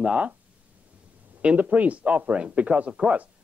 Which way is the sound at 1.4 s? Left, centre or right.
Right.